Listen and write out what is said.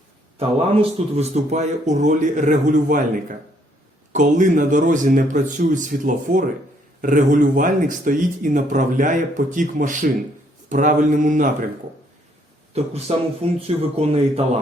Таламус тут виступає у ролі регулювальника. Коли на дорозі не працюють світлофори, регулювальник стоїть і направляє потік машин в правильному напрямку. Таку саму функцію виконує і таламус.